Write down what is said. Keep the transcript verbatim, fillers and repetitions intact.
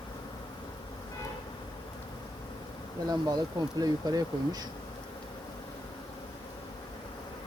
Gelen balık komple yukarıya koymuş.